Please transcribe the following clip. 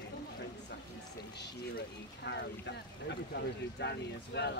Prince, I can see Sheila E. Carey, that Caribou Danny as well.